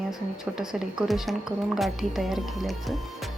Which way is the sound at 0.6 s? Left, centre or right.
Centre.